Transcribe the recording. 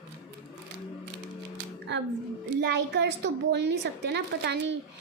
अब लाइकर्स तो बोल नहीं सकते ना, पता नहीं।